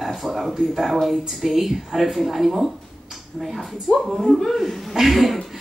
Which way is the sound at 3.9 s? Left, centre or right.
Left.